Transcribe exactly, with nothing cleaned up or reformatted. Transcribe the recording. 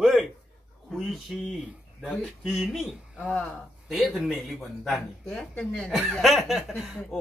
เฮ้ยคุยชีเดทีนี่ อ๋อ เตะတနေလီဝန်တန် เตะတနေလီ။ โอ。